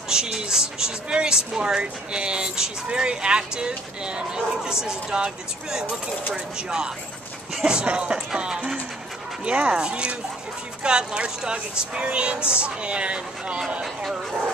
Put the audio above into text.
She's very smart and she's very active, and I think this is a dog that's really looking for a job. So, you know, if you've got large dog experience and are